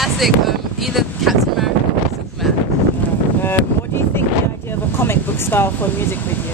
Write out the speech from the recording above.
Classic, either Captain America or Superman. What do you think the idea of a comic book style for a music video?